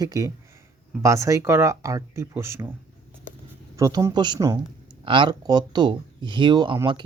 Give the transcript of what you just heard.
থেকে বাছাই করা আটটি প্রশ্ন। প্রথম প্রশ্ন, আর কত হেয় আমাকে।